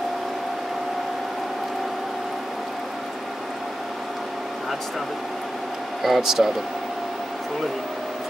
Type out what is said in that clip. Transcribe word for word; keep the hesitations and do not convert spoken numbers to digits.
Hard starboard. Hard starboard. Full ahead.